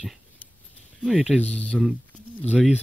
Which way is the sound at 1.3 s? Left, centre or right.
Left.